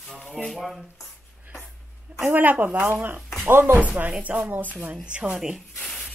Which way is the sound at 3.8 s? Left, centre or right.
Right.